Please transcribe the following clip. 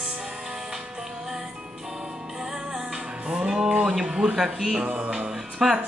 Oh, nyebur kaki. Cepat.